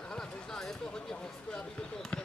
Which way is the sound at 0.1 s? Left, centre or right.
Centre.